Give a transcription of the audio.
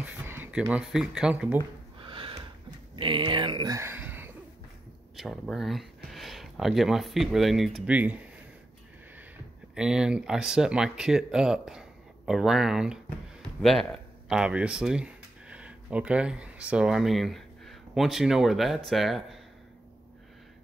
Get my feet comfortable and Charlie Brown. I get my feet where they need to be, and I set my kit up around that, obviously. Okay, so I mean, once you know where that's at,